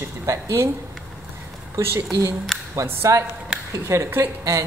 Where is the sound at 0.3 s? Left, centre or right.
Right.